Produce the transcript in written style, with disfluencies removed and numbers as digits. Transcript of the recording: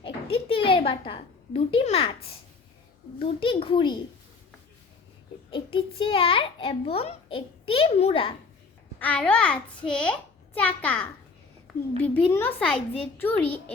একটি তিলের বাটা, দুটি মাছ, দুটি ঘুড়ি, একটি চেয়ার এবং একটি মুড়া। আরও আছে চাকা, বিভিন্ন সাইজের চুড়ি।